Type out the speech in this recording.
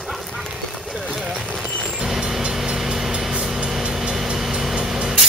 (no speech)